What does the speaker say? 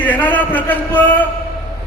येणारा प्रकल्प.